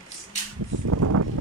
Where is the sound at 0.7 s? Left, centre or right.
Right.